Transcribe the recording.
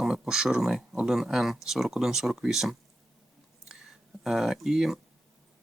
Поширений 1N4148. І